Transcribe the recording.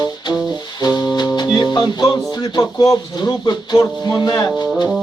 І Антон Сліпаков з групи Портмоне.